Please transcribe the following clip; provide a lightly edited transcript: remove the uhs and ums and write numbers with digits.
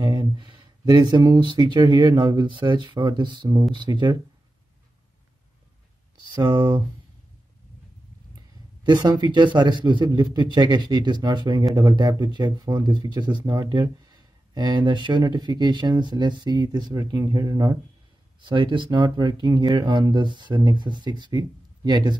And there is a moves feature here. Now we will search for this moves feature. So this some features are exclusive. Lift to check, actually it is not showing here. Double tap to check phone, this features is not there. And the show notifications, let's see this working here or not. So it is not working here on this Nexus 6P. Yeah, it is.